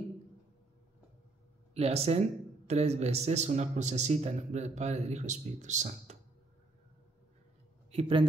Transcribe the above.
Le hacen tres veces una crucecita en nombre del Padre, del Hijo y Espíritu Santo. Y prenden.